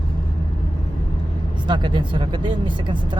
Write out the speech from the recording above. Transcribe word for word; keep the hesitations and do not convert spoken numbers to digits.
Знак один сорок один, місце концентрації.